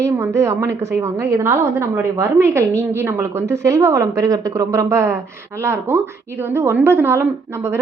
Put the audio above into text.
வந்து அம்மனுக்கு செய்வாங்க. இதனால் வந்து நம்மளுடைய வறுமைகள் நீங்கி நம்மளுக்கு வந்து செல்வ வளம் பெருகிறதுக்கு ரொம்ப ரொம்ப நல்லாயிருக்கும். இது வந்து 9 நாளும் நம்ம.